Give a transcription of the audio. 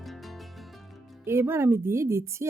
এবার আমি দিয়ে দিচ্ছি।